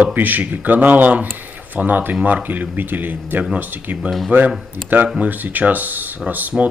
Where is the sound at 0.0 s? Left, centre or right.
Right.